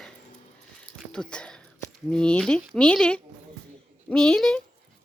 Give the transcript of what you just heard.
Тут Мілі, Мілі, Мілі.